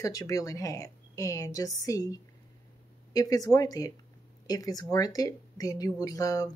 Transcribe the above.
Cut your bill in half and just see if it's worth it. If it's worth it, then you would love